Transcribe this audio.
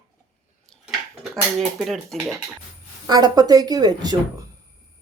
കറിവേപ്പില എടുത്തില്ല. അടപ്പത്തേക്ക് വെച്ചു.